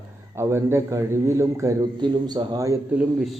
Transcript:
അവന്റെ കഴിവിലും കരുത്തിലും സഹായത്തിലും.